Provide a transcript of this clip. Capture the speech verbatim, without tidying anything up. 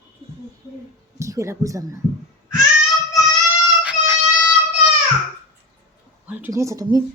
কি কইলা বুঝলাম না। ওর একটু নিয়ে যা তুমি।